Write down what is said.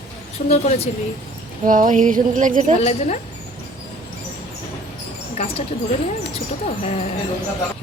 সুন্দর করে ছিলবি। বাবা, হেবি সুন্দর লাগছে তো। ভালো লাগছে না? গাছটা একটু ধরে নে, ছোট তো। হ্যাঁ।